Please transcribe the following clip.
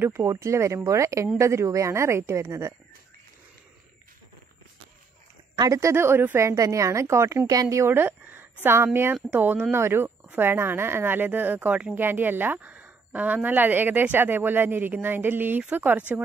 ഒരു പോട്ടിൽ വരുമ്പോൾ 80 രൂപയാണ് റേറ്റ് വരുന്നത്. അടുത്തത് ഒരു ഫേൺ തന്നെയാണ്. കോട്ടൺ കാൻഡിയോട് സാമ്യം തോന്നുന്ന ഒരു ഫേണാണ്. എന്നാലിത് കോട്ടൺ കാൻഡി അല്ല, എന്നാൽ ഏകദേശം അതേപോലെ തന്നെ ഇരിക്കുന്ന. അതിന്റെ ലീഫ് കുറച്ചും.